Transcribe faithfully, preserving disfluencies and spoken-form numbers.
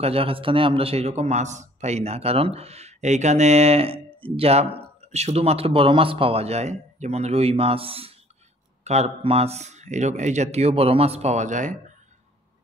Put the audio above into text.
কাজাখস্তানে আমরা সেই রকম মাছ পাই না, কারণ এইখানে যা শুধুমাত্র বড় মাছ পাওয়া যায়, যেমন রুই মাছ, কার্প মাছ, এরকম এই জাতীয় বড় মাছ পাওয়া যায়।